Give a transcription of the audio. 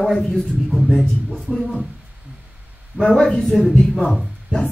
Wife used to be combative. What's going on? My wife used to have a big mouth. That's